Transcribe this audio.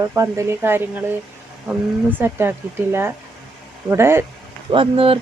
പന്തൽ കാര്യങ്ങൾ ഒന്നും സെറ്റാക്കിയിട്ടില്ല. ഇവിടെ വന്നവർക്ക്.